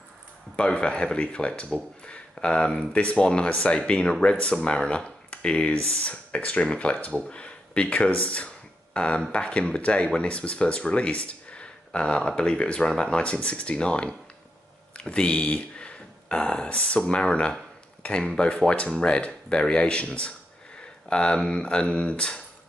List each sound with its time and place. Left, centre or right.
0.6 s speech: left
1.7 s speech: centre
2.0 s speech: left